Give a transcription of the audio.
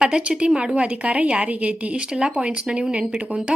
ಪದಚ್ಯುತಿ ಮಾಡುವ ಅಧಿಕಾರ ಯಾರಿಗೈತಿ? ಇಷ್ಟೆಲ್ಲ ಪಾಯಿಂಟ್ಸ್ನ ನೀವು ನೆನ್ಪಿಟ್ಕೊಂತ.